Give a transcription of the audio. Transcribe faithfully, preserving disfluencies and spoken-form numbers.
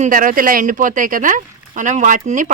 తర్వాత ఇలా ఎండిపోతాయి కదా, మనం వాటిని.